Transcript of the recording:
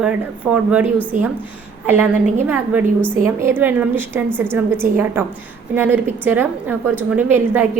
Forward use ചെയ്യാം, അല്ലാന്നുണ്ടെങ്കിൽ backward use ചെയ്യാം. ഏത് വേണമെങ്കിലും നമ്മുടെ ഇഷ്ടം അനുസരിച്ച് നമുക്ക് ചെയ്യാം കേട്ടോ. അപ്പോൾ ഞാനൊരു പിക്ചർ കുറച്ചും കൂടി വലുതാക്കി.